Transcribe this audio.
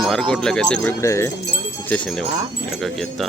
మార్కెట్లోకి అయితే ఇప్పుడిప్పుడే వచ్చేసింది ఈ యొక్క గిత్త.